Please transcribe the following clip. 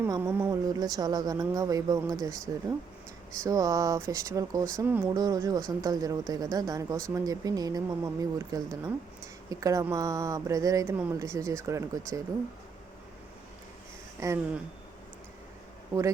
మా అమ్మమ్మ వాళ్ళ ఊర్లో చాలా ఘనంగా వైభవంగా చేస్తారు. సో ఆ ఫెస్టివల్ కోసం మూడో రోజు వసంతాలు జరుగుతాయి కదా, దానికోసం అని చెప్పి నేను మా మమ్మీ ఊరికి వెళ్తున్నాం. ఇక్కడ మా బ్రదర్ అయితే మమ్మల్ని రిసీవ్ చేసుకోవడానికి వచ్చారు. అండ్.